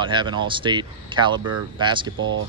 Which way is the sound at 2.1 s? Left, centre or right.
Right.